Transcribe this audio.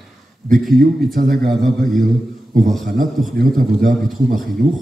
בקיום מצעד הגאווה בעיר ובהכנת תוכניות עבודה בתחום החינוך.